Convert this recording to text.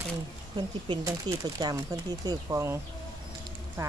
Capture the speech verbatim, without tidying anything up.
เพิ่นที่เป็นจังซี่ประจำเพิ่นที่ซื้อของ ฝาก